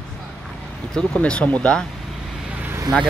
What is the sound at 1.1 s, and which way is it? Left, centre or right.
Speech, left.